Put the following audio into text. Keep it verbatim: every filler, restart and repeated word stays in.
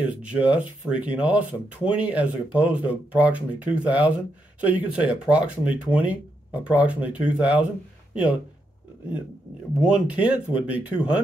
Is just freaking awesome. twenty as opposed to approximately two thousand. So you could say approximately twenty, approximately two thousand. You know, one tenth would be two hundred.